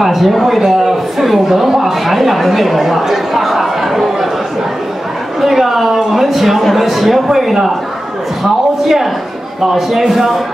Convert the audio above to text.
协会的富有文化涵养的内容了。那个，我们请我们协会的曹健老先生。